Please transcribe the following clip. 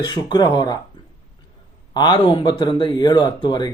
ಶುಕ್ರಹೋರ 6:09ರಿಂದ 7:10ವರೆಗೆ.